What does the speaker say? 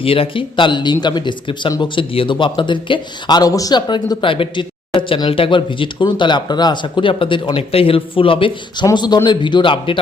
দিয়ে রাখি, তার লিঙ্ক আমি ডিসক্রিপশান বক্সে দিয়ে দেবো আপনাদেরকে। আর অবশ্যই আপনারা কিন্তু প্রাইভেট চ্যানেলটা একবার ভিজিট করুন, তাহলে আপনারা আশা করি আপনাদের অনেকটাই হেল্পফুল হবে। সমস্ত ধরনের ভিডিওর আপডেট।